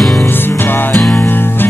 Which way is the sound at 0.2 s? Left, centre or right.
Left.